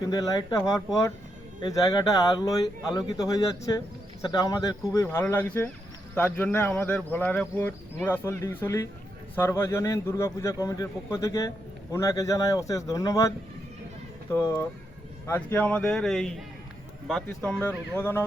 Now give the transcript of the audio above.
কিন্তু এই লাইটটা হওয়ার পর এই জায়গাটা আলোয় আলোকিত হয়ে যাচ্ছে, সেটা আমাদের খুবই ভালো লাগছে। তার জন্যে আমাদের ভোলারায়পুর মুরাসোল ডিগসলি সর্বজনীন দুর্গাপূজা কমিটির পক্ষ থেকে ওনাকে জানাই অশেষ ধন্যবাদ। তো আজকে আমাদের এই বাতিস্তম্ভের উদ্বোধন।